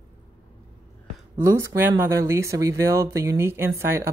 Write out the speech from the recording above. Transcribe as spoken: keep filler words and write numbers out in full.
Luke's grandmother, Lisa, revealed the unique insight.